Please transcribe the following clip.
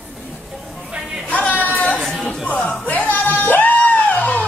他们，我回来了。